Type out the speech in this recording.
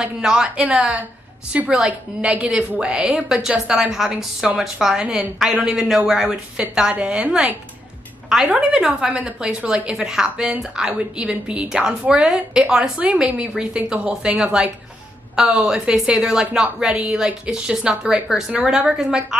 Like, not in a super like negative way, but just that I'm having so much fun and I don't even know where I would fit that in. Like, I don't even know if I'm in the place where like if it happens, I would even be down for it. It honestly made me rethink the whole thing of like, oh, if they say they're like not ready, like it's just not the right person or whatever. Cause I'm like,